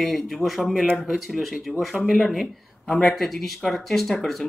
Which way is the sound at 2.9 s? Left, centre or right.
Centre.